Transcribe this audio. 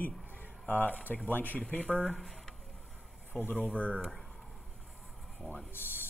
Take a blank sheet of paper, fold it over once.